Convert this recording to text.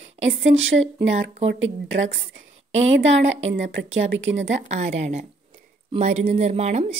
Essential narcotic drugs ഏതാണ് എന്ന് പ്രഖ്യാപിക്കുന്നത് ആരാണ്? മരുന്ന് നിർമ്മാണം,